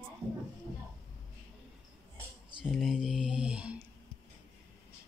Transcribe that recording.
चले जी।